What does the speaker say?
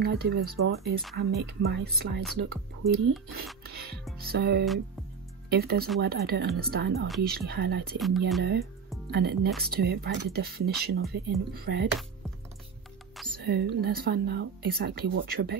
I do as well is I make my slides look pretty. So if there's a word I don't understand, I'll usually highlight it in yellow and next to it write the definition of it in red. So let's find out exactly what.